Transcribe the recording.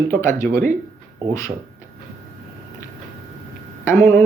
কার্যকরী ঔষধ। এমন।